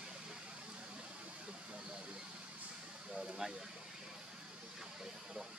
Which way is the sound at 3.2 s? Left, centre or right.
Right.